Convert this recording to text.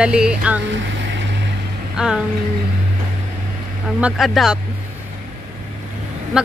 Dali ang mag-adapt.